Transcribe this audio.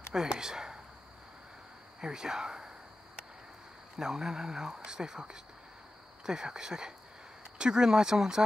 There he is. Here we go. No, no, no, no. Stay focused. Stay focused. Okay. Two green lights on one side.